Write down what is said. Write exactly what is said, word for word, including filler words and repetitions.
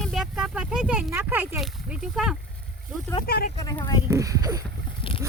બે કાપા થઈ જાય ને નાખાઈ જાય, બીજું કામ દૂધ વધારે કરે હવારી.